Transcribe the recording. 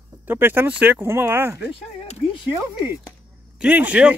Teu peixe tá no seco, arruma lá. Deixa ele, porque encheu, fi. Que encheu?